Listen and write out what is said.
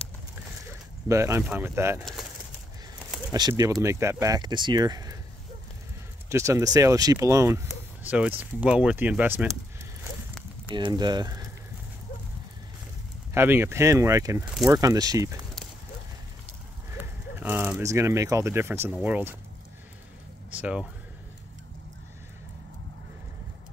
But I'm fine with that. I should be able to make that back this year just on the sale of sheep alone. So it's well worth the investment. And having a pen where I can work on the sheep is going to make all the difference in the world. So.